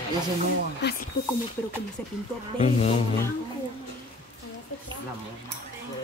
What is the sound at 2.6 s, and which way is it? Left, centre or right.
Music, left.